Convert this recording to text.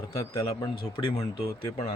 अर्थात त्याला आपण झोपडी म्हणतो, ते पण.